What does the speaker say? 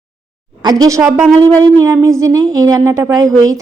আজকে সব বাঙালি বাড়ির নিরামিষ দিনে এই রান্নাটা প্রায় হয়েই।